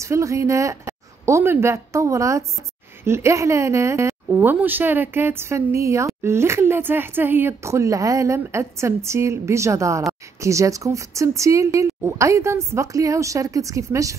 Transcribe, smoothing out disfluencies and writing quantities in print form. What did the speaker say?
في الغناء، ومن بعد طورات الإعلانات ومشاركات فنية اللي خلاتها حتى هي تدخل لعالم التمثيل بجدارة. كي جاتكم في التمثيل، وأيضا سبق ليها وشاركت كيف ما.